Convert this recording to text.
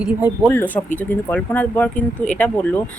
দিদিভাই বললো সব কিছু, কিন্তু কল্পনার বর কিন্তু এটা বললো।